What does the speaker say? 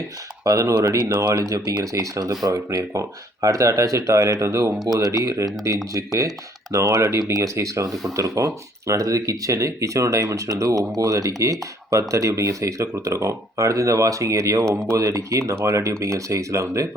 11 அடி 4 இன்ச்சு அப்படிங்கிற சைஸில் வந்து ப்ரொவைட் பண்ணியிருக்கோம். அடுத்து அட்டாச்சு டாய்லெட் வந்து 9 அடி 2 இன்ச்சுக்கு 4 அடி அப்படிங்கிற சைஸில் வந்து கொடுத்துருக்கோம். அடுத்தது கிச்சனோட டைமென்ஷன் வந்து 9 அடிக்கு 10 அடி அப்படிங்கிற சைஸில் கொடுத்துருக்கோம். அடுத்து இந்த வாஷிங் ஏரியா 9 அடிக்கு 4 அடி அப்படிங்கிற சைஸில் வந்து.